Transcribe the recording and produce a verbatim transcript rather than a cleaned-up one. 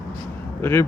Риб.